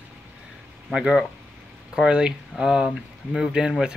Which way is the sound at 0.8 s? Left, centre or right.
Centre.